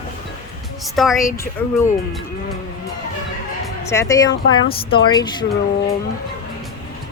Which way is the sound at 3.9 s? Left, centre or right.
Centre.